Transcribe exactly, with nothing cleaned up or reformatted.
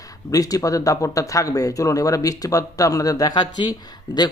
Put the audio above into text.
বৃষ্টিপাতের দাপটটা থাকবে। চলুন এবারে বৃষ্টিপাতটা আপনাদের দেখাচ্ছি, দেখুন।